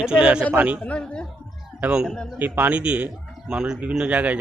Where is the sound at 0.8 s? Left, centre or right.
Centre.